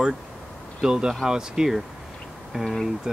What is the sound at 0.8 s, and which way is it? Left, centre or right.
Speech, centre.